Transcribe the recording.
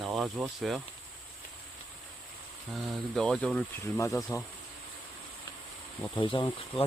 나와 주었어요. 아, 근데 어제 오늘 비를 맞아서 뭐 더 이상은 클 것.